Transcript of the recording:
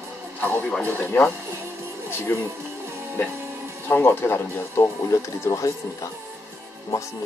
작업이 완료되면 지금 네, 처음과 어떻게 다른지 또 올려드리도록 하겠습니다. 고맙습니다.